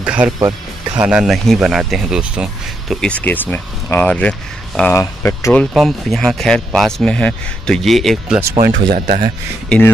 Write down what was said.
घर पर खाना नहीं बनाते हैं दोस्तों, तो इस केस में। और पेट्रोल पंप यहाँ खैर पास में है, तो ये एक प्लस पॉइंट हो जाता है। इन।